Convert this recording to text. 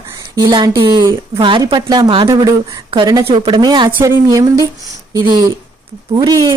ఇలాంటి వారి పట్ల మాధవుడు కరుణ చూపడమే ఆశ్చర్యం ఏముంది? ఇది పూరి.